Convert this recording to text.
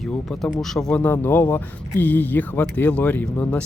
потому що вона нова і її хватило рівно на.